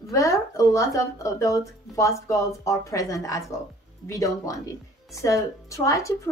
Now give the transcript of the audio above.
Where a lot of those wasp galls are present as well. We don't want it. So try to